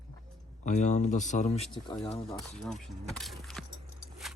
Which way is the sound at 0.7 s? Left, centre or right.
Left.